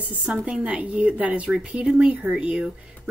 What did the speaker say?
This is something that has repeatedly hurt you,